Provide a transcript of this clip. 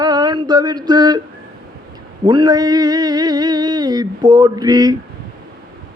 தவிர்த்து உன்னை போற்றி.